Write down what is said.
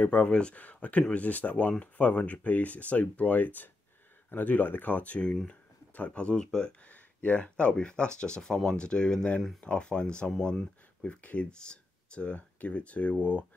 Brothers. I couldn't resist that one. 500 piece. It's so bright, and I do like the cartoon type puzzles, but yeah, that's just a fun one to do. And then I'll find someone with kids to give it to, or